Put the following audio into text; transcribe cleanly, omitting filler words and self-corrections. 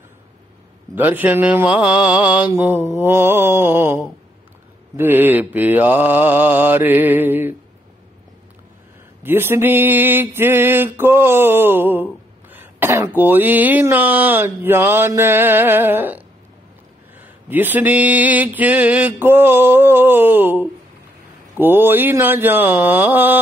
दर्शन मांगो दे प्यारे। जिस नीच को कोई ना जाने, जिस नीच को कोई ना जाने।